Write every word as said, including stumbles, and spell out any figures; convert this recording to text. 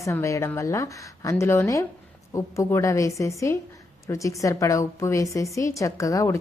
వేయడం వల్ల. అందులోనే ఉప్పు కూడా వేసేసి, రుచికి సరిపడా ఉప్పు వేసేసి చక్కగా ఉడికి.